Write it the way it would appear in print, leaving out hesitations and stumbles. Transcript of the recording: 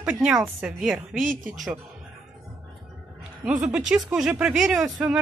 Поднялся вверх, видите, что? Ну, зубочистку уже проверила, все нормально.